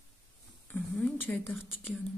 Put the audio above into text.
Ահա, ինչ է այդ աղջիկի անունը։